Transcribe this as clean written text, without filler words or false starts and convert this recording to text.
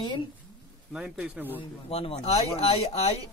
9 पे इसने वोट दिया। 1 1। I I I।